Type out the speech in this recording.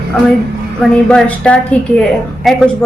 আমি মানে বয়সটা ঠিকই 21।